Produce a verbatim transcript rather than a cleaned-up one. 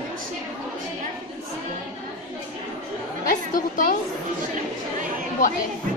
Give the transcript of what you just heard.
بس تغطس بوقف.